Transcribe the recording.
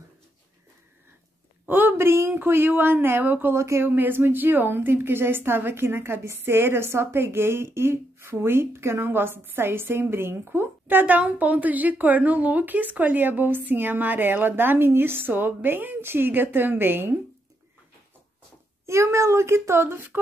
O brinco e o anel eu coloquei o mesmo de ontem, porque já estava aqui na cabeceira, eu só peguei e fui, porque eu não gosto de sair sem brinco. Pra dar um ponto de cor no look, escolhi a bolsinha amarela da Miniso, bem antiga também. E o meu look todo ficou